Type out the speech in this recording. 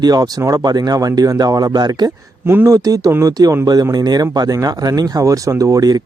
ஆப்ஷனோட பார்த்தீங்கன்னா வண்டி வந்து அவைலபிளாக இருக்குது. 399 மணி நேரம் பார்த்தீங்கன்னா ரன்னிங் ஹவர்ஸ் வந்து ஓடி இருக்கு.